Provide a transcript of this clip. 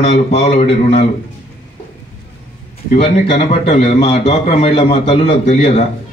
రుణాలు, పావుల వడ్డీ రుణాలు ఇవన్నీ కనపడటం లేదు. మా డ్వాక్రా మహిళ మా తల్లులకు తెలియదా?